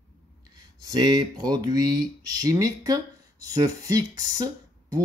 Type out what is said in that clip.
Ces produits chimiques se fixent.